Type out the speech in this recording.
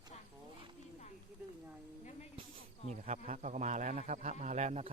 นี่นะครับพระก็มาแล้วนะครับ พระมาแล้วนะครับ